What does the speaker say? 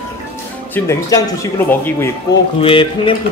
지금 냉장 주식으로 먹이고 있고, 그 외에 팩램프.